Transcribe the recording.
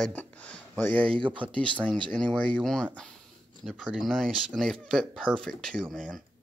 But yeah, you can put these things anywhere you want. They're pretty nice, and they fit perfect too, man.